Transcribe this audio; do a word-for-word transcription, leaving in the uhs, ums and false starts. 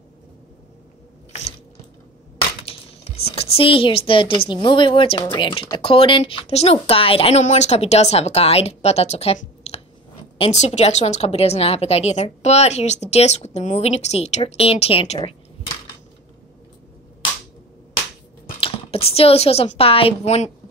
So you can see, here's the Disney Movie Awards. I've already entered the code in. There's no guide. I know Morton's copy does have a guide, but that's okay. And Super Jack's Run's copy does not have a guide either. But here's the disc with the movie. And you can see Turk and Tanter. But still, it shows on five one.